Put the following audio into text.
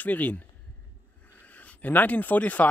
Schwerin. In 1945,